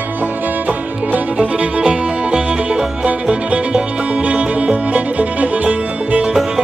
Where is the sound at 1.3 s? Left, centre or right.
Right.